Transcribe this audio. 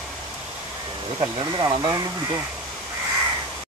കല്യാണം കാണാണ്ടെന്ന് പിടിച്ചോ.